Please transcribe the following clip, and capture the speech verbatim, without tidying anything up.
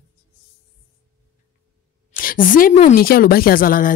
Zemi oyo Niki alobaki azala na.